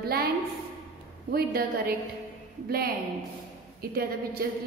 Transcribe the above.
Blanks with the correct blends. इथे आता picture.